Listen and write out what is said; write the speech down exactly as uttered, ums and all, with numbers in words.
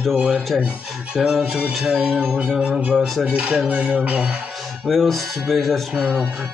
We.